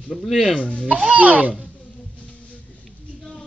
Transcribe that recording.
Проблема, и что?